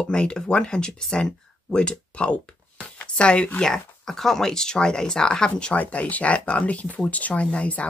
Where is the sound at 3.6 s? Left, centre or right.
Centre.